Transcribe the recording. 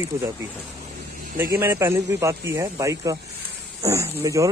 हो जाती है। देखिए, मैंने पहले भी बात की है, बाइक का मेजोरिटी।